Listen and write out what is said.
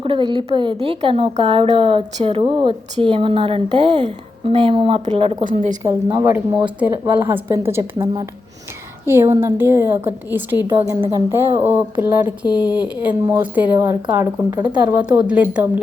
కూడా వెళ్ళిపోయేది. కానీ ఒక ఆవిడ వచ్చారు. వచ్చి ఏమన్నారంటే, మేము మా పిల్లాడి కోసం తీసుకెళ్తున్నాం, వాడికి మోస్తే వాళ్ళ హస్బెండ్తో చెప్పింది అనమాట. ఏముందండి ఒక ఈ స్ట్రీట్ డాగ్, ఎందుకంటే ఓ పిల్లాడికి మోసి తీరే వరకు ఆడుకుంటాడు, తర్వాత వదిలేద్దాంలే.